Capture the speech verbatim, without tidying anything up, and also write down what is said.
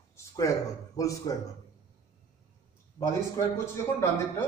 Square হবে, whole square হবে। বাঁদিক square করছি যখন, ডান দিকটা।